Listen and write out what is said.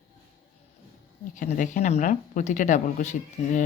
এখানে দেখেন আমরা প্রতিটা ডাবল ক্রোশি।